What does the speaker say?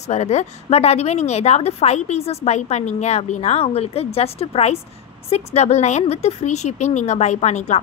வருது. பட் அதுவே நீங்கள் ஏதாவது 5 பீசஸ் பை பண்ணீங்க அப்படின்னா உங்களுக்கு just price 699 with free shipping நீங்கள் பை பண்ணிக்கலாம்.